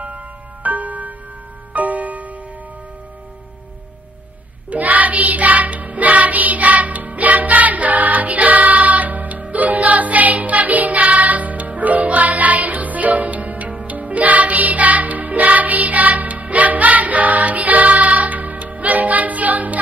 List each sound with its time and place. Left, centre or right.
0.7 s music: right
4.6 s music: right